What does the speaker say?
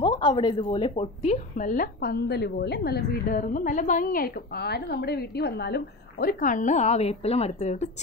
അവിടെ ഇതുപോലെ പൊട്ടി നല്ല പന്തൽ പോലെ നല്ല വിടർന്ന് നല്ല ഭംഗിയായിരിക്കും. ആര് നമ്മുടെ വീട്ടിൽ വന്നാലും ഒരു കണ്ണ് ആ വേപ്പില മരത്തിലോട്ട്.